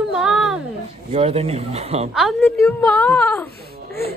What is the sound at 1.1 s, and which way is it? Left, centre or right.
Speech, right.